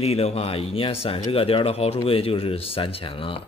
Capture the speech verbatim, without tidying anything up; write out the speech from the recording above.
例的话，一年三十个点的好处费就是三千了。